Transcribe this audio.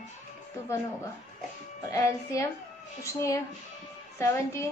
तो 1 होगा। और LCM कुछ नहीं है, 17।